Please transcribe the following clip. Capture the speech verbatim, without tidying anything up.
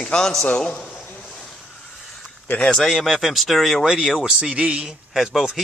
Console. It has A M F M stereo radio with C D, has both heat.